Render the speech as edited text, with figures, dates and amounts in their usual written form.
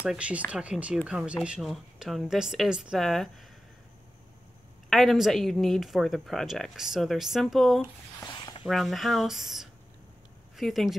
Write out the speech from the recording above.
Like she's talking to you, conversational tone. This is the items that you'd need for the project. So they're simple, around the house, a few things you